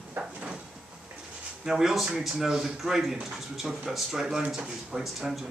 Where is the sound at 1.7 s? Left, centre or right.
Centre.